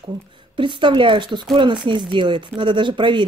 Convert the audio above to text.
Представляю, что скоро она с ней сделает. Надо даже проверить.